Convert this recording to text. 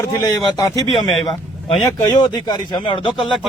લઈ આવ્યા, ત્યાંથી બી અમે આવ્યા. અહીંયા કયો અધિકારી છે? અમે અડધો કલાક.